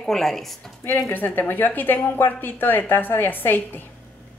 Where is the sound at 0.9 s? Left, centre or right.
Left.